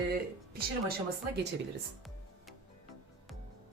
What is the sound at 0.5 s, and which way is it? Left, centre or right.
Speech, right.